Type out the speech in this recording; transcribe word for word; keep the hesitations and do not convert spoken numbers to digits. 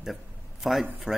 The five